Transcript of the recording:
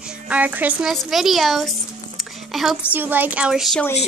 Our Christmas videos. I hope you like our showing.